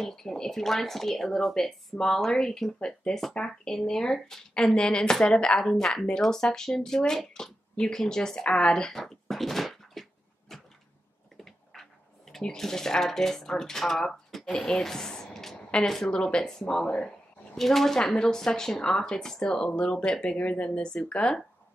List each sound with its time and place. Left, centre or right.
0.0 s speech: centre
10.5 s a sound: centre
11.3 s speech: centre
16.1 s speech: centre
17.6 s speech: centre